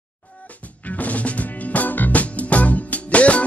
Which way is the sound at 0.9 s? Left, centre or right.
Left.